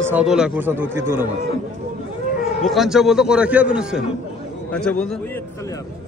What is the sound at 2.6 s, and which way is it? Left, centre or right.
A man's voice, centre.